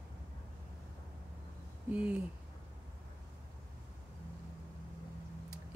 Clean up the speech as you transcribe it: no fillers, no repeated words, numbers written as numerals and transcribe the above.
И.